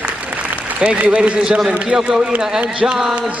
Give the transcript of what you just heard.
Thank you, ladies and gentlemen, Kyoko Ina and John.